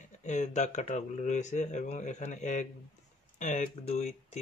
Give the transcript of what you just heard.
দাগ কাটাগুলো রয়েছে এবং এখানে 1 1 2।